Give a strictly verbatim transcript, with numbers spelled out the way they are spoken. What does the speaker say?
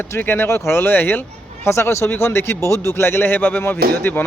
কেনেকৈ ঘৰলৈ আহিল। সঁচাকৈ ছবিখন দেখি বহুত দুখ লাগিলে, সেইবাবে মই ভিডিঅ'টি বনাওঁ।